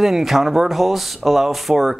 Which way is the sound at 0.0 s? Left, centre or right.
Centre.